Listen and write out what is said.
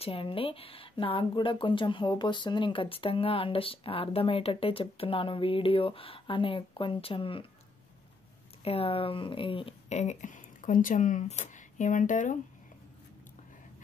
చేయండి. నాకు కూడా కొంచెం హోప్ వస్తుంది, నేను ఖచ్చితంగా అర్థమయ్యేటట్టే చెప్తున్నాను వీడియో అనే కొంచెం ఏమంటారు.